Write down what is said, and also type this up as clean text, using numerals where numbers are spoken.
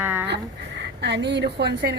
นี่ทุกคนเส้น